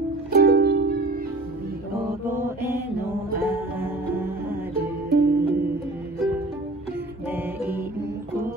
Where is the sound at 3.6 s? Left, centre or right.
Centre.